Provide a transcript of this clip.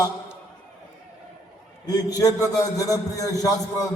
ಈ ಕ್ಷೇತ್ರದ ಜನಪ್ರಿಯ ಶಾಸಕರಾದ.